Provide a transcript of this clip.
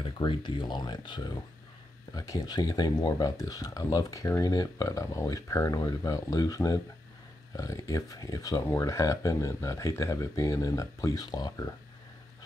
A great deal on it, so I can't see anything more about this. I love carrying it, but I'm always paranoid about losing it if something were to happen, and I'd hate to have it being in a police locker.